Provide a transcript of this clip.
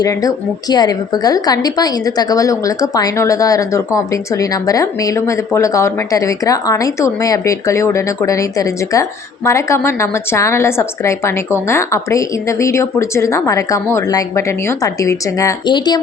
இரண்டு முக்கிய அறிவிப்புகள். கண்டிப்பாக இந்த தகவல் உங்களுக்கு பயனுள்ளதாக இருந்திருக்கும் அப்படின்னு சொல்லி நம்புகிறேன். மேலும் இது போல் கவர்மெண்ட் அறிவிக்கிற அனைத்து உண்மை அப்டேட்களையும் உடனுக்குடனே தெரிஞ்சுக்க மறக்காமல் நம்ம சேனலை சப்ஸ்கிரைப் பண்ணிக்கோங்க. அப்படியே இந்த வீடியோ பிடிச்சிருந்தா மறக்காமல் ஒரு லைக் பட்டனையும் தட்டி விட்டுருங்க. ஏடிஎம்.